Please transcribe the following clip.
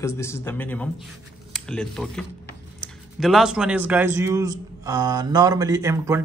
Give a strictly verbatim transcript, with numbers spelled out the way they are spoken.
Because this is the minimum length. Okay, the last one is, guys, use uh, normally M twenty.